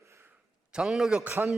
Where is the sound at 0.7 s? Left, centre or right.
Centre.